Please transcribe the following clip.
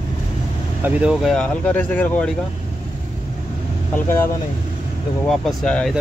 अभी देखो गया, हल्का रेस देके रखो गाड़ी का, हल्का ज़्यादा नहीं। देखो वापस से आया इधर।